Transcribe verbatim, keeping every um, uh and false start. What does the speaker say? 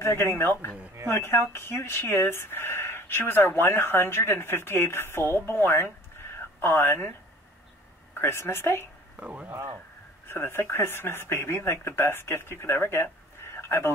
They're getting milk. Yeah. Look how cute she is. She was our one hundred fifty-eighth full born on Christmas Day. Oh, wow. So that's a Christmas baby, like the best gift you could ever get. I believe.